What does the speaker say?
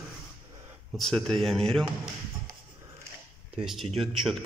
Вот с этой я мерил. То есть идет четко.